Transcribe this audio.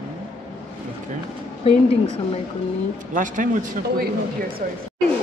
Okay. Paintings ఉన్నాయి కొన్ని. Last time వచ్చినప్పుడు.